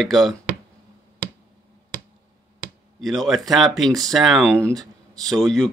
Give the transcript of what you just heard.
Like a, you know, a tapping sound, so you